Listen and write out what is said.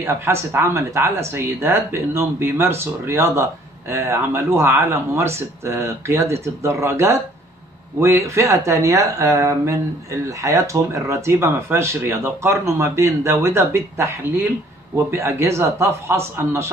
أبحاث اتعملت على سيدات بأنهم بيمارسوا الرياضة، عملوها على ممارسة قيادة الدراجات، وفئة تانية من حياتهم الرتيبة ما فيهاش رياضة. وقارنوا ما بين ده وده بالتحليل وبأجهزة تفحص النشاط.